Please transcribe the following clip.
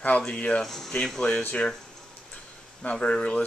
How the gameplay is here. Not very realistic.